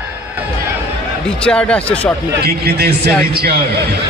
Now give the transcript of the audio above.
Richard আসছে shot নিতে। Kick নিতে এসছে রিচার্ড।